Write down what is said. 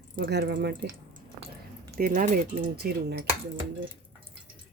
વઘારવા માટે. તેલ આવે એટલે હું જીરું નાખી દઉં અંદર.